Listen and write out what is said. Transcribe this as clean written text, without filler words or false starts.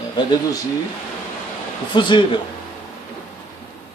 Vai deduzir o fusível.